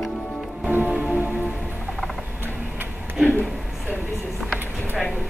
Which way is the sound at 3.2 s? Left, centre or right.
Left.